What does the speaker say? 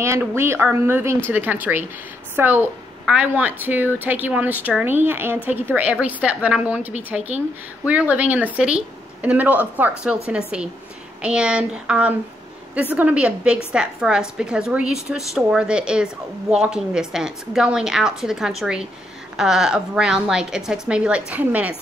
And we are moving to the country. So I want to take you on this journey and take you through every step that I'm going to be taking. We are living in the city, in the middle of Clarksville, Tennessee. And this is going to be a big step for us because we're used to a store that is walking distance, going out to the country of around, like, it takes maybe like 10 minutes.